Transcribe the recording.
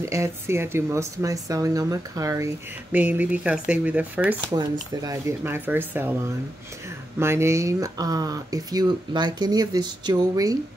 Etsy. I do most of my selling on Mercari, mainly because they were the first ones that I did my first sell on. My name, if you like any of this jewelry,